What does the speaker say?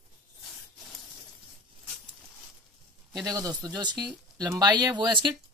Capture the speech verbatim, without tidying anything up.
ये देखो दोस्तों, जो इसकी लंबाई है वो है इसकी।